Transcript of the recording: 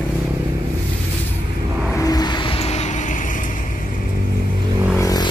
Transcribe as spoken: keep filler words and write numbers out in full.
(no speech)